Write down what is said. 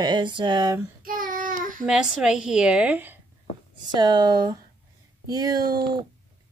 There is a mess right here. So you